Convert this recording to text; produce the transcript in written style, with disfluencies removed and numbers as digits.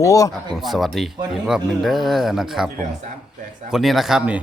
ครับผมสวัสดีอีกรอบหนึ่งเด้อนะครับผม คนนี้นะครับนี่